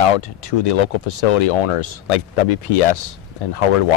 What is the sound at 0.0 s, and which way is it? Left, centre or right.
Speech, left.